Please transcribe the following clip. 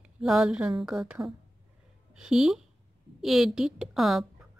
लाल रंग का था। He ate it up.